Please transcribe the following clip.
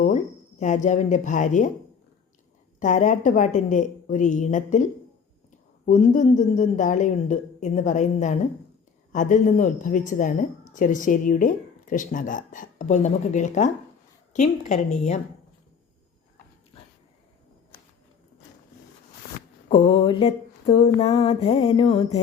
രാജാവിന്റെ ഭാര്യ താരാട്ടുപാട്ടിന്റെ ഒരു ഈണത്തിൽ ഉന്തും തുന്തും താളെയുണ്ട് എന്ന് പറയുന്നതാണ്. അതിൽ നിന്ന് ഉത്ഭവിച്ചതാണ് ചെറുശ്ശേരിയുടെ കൃഷ്ണഗാഥ. അപ്പോൾ നമുക്ക് കേൾക്കാം കിം കരണീയം. കോലത്തു നാഥനു.